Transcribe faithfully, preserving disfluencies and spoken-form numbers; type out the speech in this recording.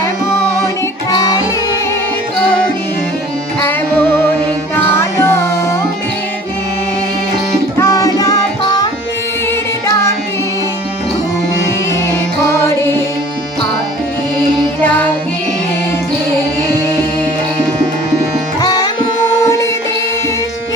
এমন খেলে তরি, এমন কালো মেঘে, তারা পাখির ডাকে ঘুমিয়ে পড়ে, পাখির ডাকে জেগে। এমন দেশ।